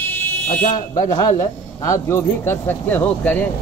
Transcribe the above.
अच्छा, बहरहाल आप जो भी कर सकते हो करें।